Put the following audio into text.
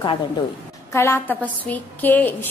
కాదండోయ్. కళా తపస్వి కె.